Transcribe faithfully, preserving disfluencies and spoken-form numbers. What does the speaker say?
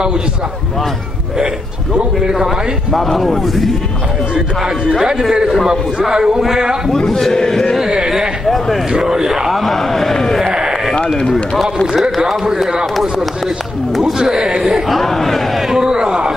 Uisa ndokubereka mai Mapudzi. Hanzi ngandibereke mapudzi ayo Mweya Mutsvene. Gloria. Amen. Hallelujah. Mapudzi eThe African Apostolic Church utsvene, kururama.